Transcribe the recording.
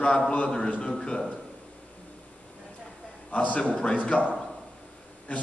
Dried blood, there is no cut. I said, well, praise God. And